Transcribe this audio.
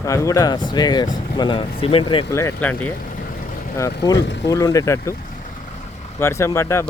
అవి కూడా మన సిమెంట్ రేకులే, ఎట్లాంటివి కూల్ ఉండేటట్టు, వర్షం పడ్డా.